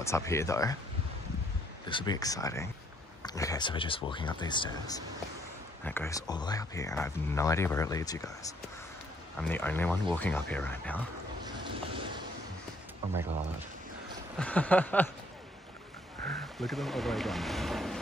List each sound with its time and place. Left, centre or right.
0.0 s speech: centre
1.9 s speech: centre
9.4 s speech: centre
11.4 s boat: centre
14.4 s speech: centre
16.3 s speech: centre